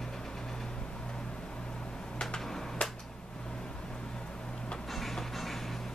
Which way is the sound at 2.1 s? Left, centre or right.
Centre.